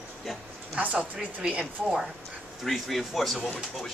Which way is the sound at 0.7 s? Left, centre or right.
Right.